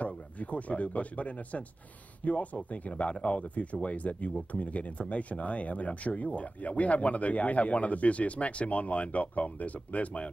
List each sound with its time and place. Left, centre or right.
0.0 s speech: left